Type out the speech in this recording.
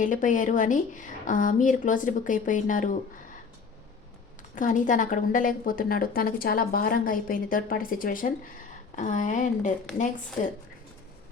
వెళ్ళిపోయారు అని మీరు క్లోజ్డ్ బుక్ అయిపోయినారు. కానీ తను అక్కడ ఉండలేకపోతున్నాడు. తనకు చాలా భారంగా అయిపోయింది third party situation. And next.